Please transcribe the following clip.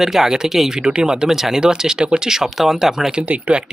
আগে থেকে এই ভিডিওটির মাধ্যমে জানিয়ে দেওয়ার চেষ্টা করছি। সপ্তাহান্তে আপনারা কিন্তু একটু অ্যাক্টিভ।